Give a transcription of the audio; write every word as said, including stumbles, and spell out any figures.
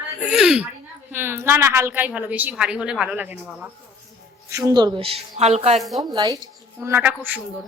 হুম, না না, হালকাই ভালো, বেশি ভারী হলে ভালো লাগে না বাবা। সুন্দর বেশ, হালকা একদম লাইট। ওড়নাটা খুব সুন্দর।